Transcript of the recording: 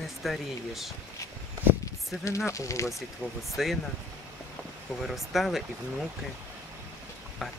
Не старієш. Сивина у волосі твого сина, повиростали і внуки, а